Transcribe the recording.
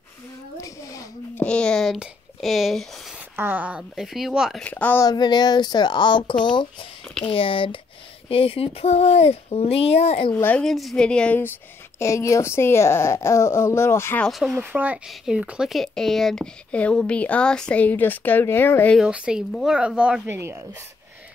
And if you watch all our videos, they're all cool. And if you put Leah and Logan's videos, and you'll see a little house on the front, and you click it, and it will be us, and you just go down, and you'll see more of our videos.